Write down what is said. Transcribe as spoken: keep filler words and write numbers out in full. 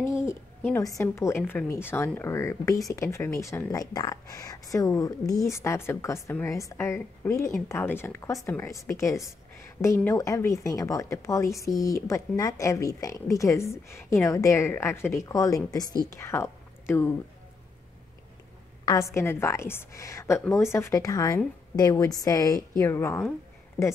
Any, you know, simple information or basic information like that. So these types of customers are really intelligent customers because they know everything about the policy, but not everything, because, you know, they're actually calling to seek help, to ask an advice. But most of the time, they would say, you're wrong. That's